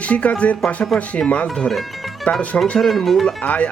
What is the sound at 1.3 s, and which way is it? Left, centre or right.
Speech, left.